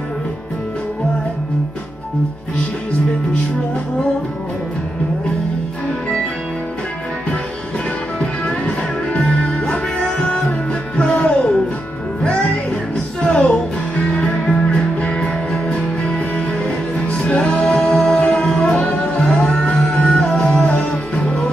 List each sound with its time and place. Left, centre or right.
8.2 s music: centre